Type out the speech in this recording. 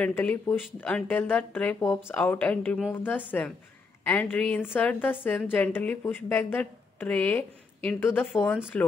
Gently push until the tray pops out and remove the SIM. And reinsert the SIM. Gently push back the tray into the phone slot.